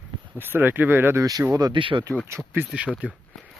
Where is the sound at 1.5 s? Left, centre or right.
Right.